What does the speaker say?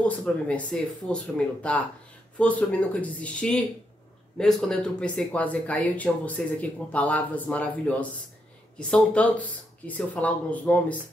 Força para me vencer, força para me lutar, força para mim nunca desistir. Mesmo quando eu tropecei e quase caí, eu tinha vocês aqui com palavras maravilhosas, que são tantos que se eu falar alguns nomes,